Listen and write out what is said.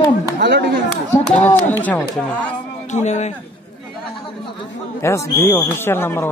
ভালো defence. Channel channel কি নামে? SB official number.